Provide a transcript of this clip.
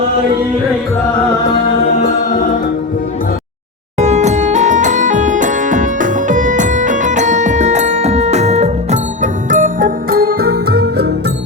இறைவா.